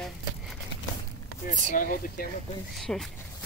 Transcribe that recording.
Here, can I hold the camera, please?